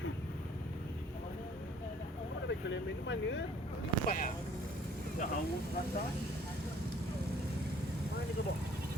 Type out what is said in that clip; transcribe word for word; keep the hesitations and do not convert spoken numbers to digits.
Mana bagi lemon ni mana? Lipat ah. Dah haus rasa. Mana kau bawa?